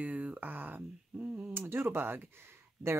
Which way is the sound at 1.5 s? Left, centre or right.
Right.